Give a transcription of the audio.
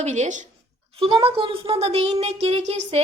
Sulama konusuna da değinmek gerekirse.